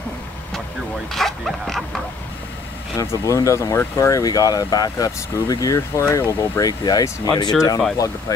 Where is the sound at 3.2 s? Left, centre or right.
Left.